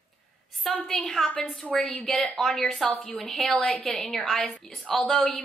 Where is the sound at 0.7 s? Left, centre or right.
Centre.